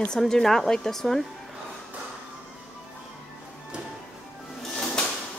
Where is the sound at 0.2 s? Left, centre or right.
Centre.